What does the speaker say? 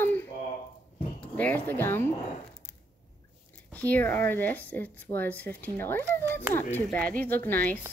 There's the gum. Here are this. It was $15. That's not too bad. These look nice.